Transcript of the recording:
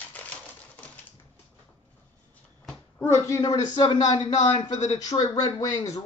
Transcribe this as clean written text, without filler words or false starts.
Rookie number to 799 for the Detroit Red Wings,